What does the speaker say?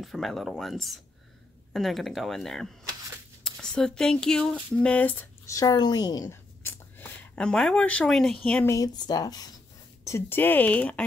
For my little ones. And they're going to go in there. So thank you, Miss Sharline. And while we're showing handmade stuff, today I